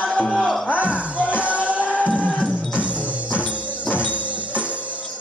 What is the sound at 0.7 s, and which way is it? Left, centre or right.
Music, right.